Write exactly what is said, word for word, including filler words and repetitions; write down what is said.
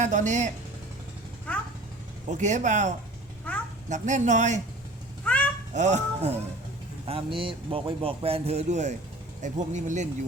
ตอนนี้ ครับ โอเคเปล่า ครับ หนักแน่นหน่อย ครับ เออ ตามนี้บอกไปบอกแฟนเธอด้วย ไอ้พวกนี้มันเล่นอยู่